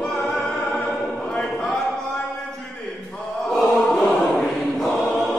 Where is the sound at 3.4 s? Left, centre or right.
Centre.